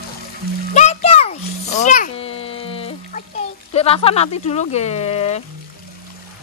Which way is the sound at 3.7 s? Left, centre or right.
Centre.